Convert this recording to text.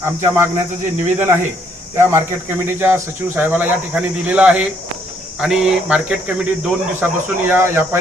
आमच्या मागण्याचं जे निवेदन आहे त्या मार्केट कमिटीच्या सचिव साहेबाला या ठिकाणी दिलेलं आहे आणि मार्केट कमिटी 2 दिवसापासून या व्यापारी.